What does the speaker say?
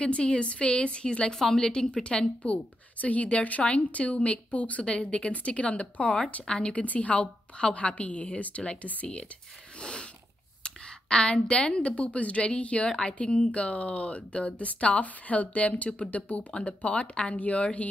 Can see his face. He's like formulating pretend poop. So they're trying to make poop so that they can stick it on the pot, and you can see how happy he is to like to see it. And then the poop is ready here. I think the staff helped them to put the poop on the pot, and here he